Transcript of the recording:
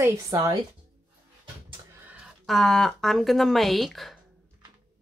Safe side, I'm gonna make